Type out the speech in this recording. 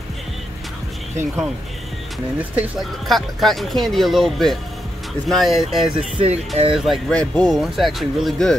King Kong. Man, this tastes like cotton candy a little bit. It's not as acidic as like Red Bull. It's actually really good.